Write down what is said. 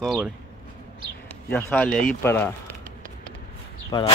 Cobre. Ya sale ahí para.